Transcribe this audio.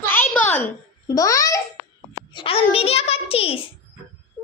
এই বোন, বোন, এখন ভিডিও করছিস?